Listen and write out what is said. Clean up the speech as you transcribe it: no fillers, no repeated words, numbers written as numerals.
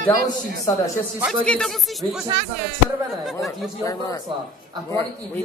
Další sada šesti sklenic Vincenza na červené od Jiřího Procla a kvalitní.